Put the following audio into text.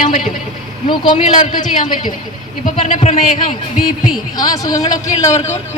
പറ്റും. ഗ്ലൂക്കോമയുള്ളവർക്ക് ചെയ്യാൻ പറ്റും. ഇപ്പൊ പറഞ്ഞ പ്രമേഹം, BP, ആ അസുഖങ്ങളൊക്കെ ഉള്ളവർക്കും.